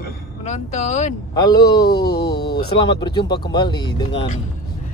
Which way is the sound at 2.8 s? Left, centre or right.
Centre.